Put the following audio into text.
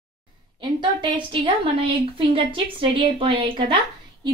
ఎంతో టేస్టీగా మన egg finger chips ready అయిపోయాయి కదా.